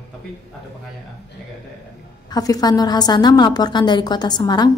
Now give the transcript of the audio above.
Tapi ada pengayaan, ya nggak ada ya. Hafifah Nur Hasanah melaporkan dari Kota Semarang.